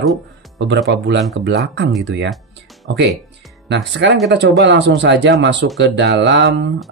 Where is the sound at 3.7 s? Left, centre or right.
Right.